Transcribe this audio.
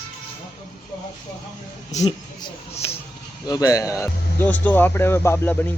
દોસ્તો, આપણે હવે બાબલા બની.